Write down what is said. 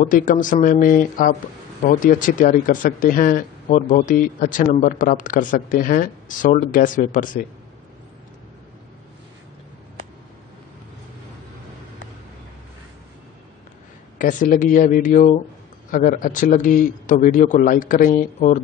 बहुत ही कम समय में आप बहुत ही अच्छी तैयारी कर सकते हैं और बहुत ही अच्छे नंबर प्राप्त कर सकते हैं solid gas vapour से। कैसी लगी यह वीडियो? अगर अच्छी लगी तो वीडियो को लाइक करें और।